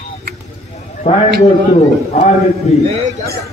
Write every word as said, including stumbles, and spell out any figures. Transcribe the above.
Point goes to R H B.